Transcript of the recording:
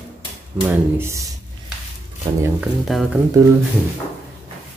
Manis, bukan yang kental kentul.